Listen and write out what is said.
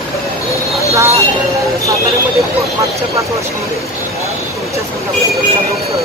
आता साताऱ्यामध्ये मागच्या 5 वर्षामध्ये तुमच्या संदर्भात, तुमच्या.